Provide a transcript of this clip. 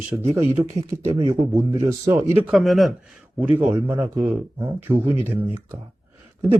네가 이렇게 했기 때문에 이걸 못 누렸어. 이렇게 하면은 우리가 얼마나 교훈이 됩니까? 근데.